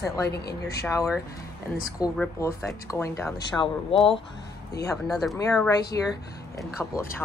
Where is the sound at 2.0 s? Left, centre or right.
Centre.